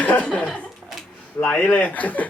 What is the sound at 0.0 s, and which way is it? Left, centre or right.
Chuckle, left.